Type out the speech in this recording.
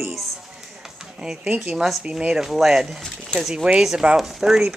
I think he must be made of lead because he weighs about 30.